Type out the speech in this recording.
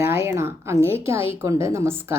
നാരായണ, അങ്ങേക്കായിക്കൊണ്ട് നമസ്കാരം.